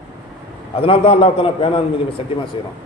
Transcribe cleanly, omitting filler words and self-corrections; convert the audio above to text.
அதனால தான் அல்லாஹ் தஆலா பேனா மீது சத்தியமாக செய்கிறோம்.